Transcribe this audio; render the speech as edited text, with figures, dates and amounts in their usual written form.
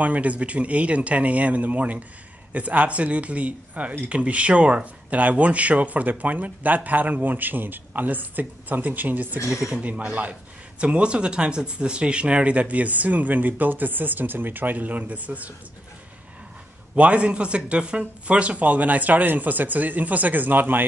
Appointment is between 8 and 10 a.m. in the morning, it's absolutely, you can be sure that I won't show up for the appointment. That pattern won't change unless something changes significantly in my life. So most of the times it's the stationarity that we assumed when we built the systems and we try to learn the systems. Why is InfoSec different? First of all, when I started InfoSec, so InfoSec is not my